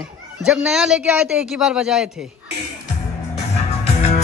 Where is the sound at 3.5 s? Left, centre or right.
Centre.